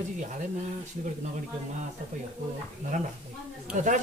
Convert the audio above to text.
हालैमा सिलगढीको नगर निगममा तपाईँहरूको नराम्रो।